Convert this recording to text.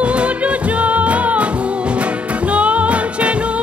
Giocu, non c'è.